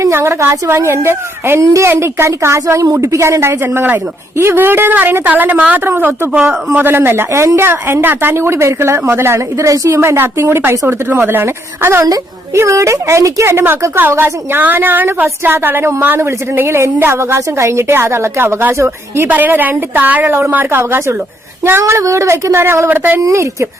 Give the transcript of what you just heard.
ഞങ്ങളുടെ കാശ് വാങ്ങി എന്റെ ഇക്കാന്റെ കാശ് വാങ്ങി മുടിപ്പിക്കാനുണ്ടായ ജന്മങ്ങളായിരുന്നു. ഈ വീട് എന്ന് പറയുന്നത് തള്ളന്റെ മാത്രം സ്വത്ത് മുതലൊന്നല്ല, എന്റെ അത്താന്റെ കൂടി പേർക്കുള്ള മുതലാണ്. ഇത് രജിസ്റ്റർ ചെയ്യുമ്പോൾ എന്റെ അത്തയും കൂടി പൈസ കൊടുത്തിട്ടുള്ള മുതലാണ്. അതുകൊണ്ട് ഈ വീട് എനിക്ക് എന്റെ മക്കൾക്കും അവകാശം. ഞാനാണ് ഫസ്റ്റ് ആ തള്ളനെ ഉമ്മാന്ന് വിളിച്ചിട്ടുണ്ടെങ്കിൽ എന്റെ അവകാശം കഴിഞ്ഞിട്ടേ ആ തള്ളക്ക് അവകാശം, ഈ പറയുന്ന രണ്ട് താഴെയുള്ളവന്മാർക്ക് അവകാശമുള്ളൂ. ഞങ്ങൾ വീട് വെക്കുന്നവരെ ഞങ്ങൾ ഇവിടെ തന്നെ ഇരിക്കും.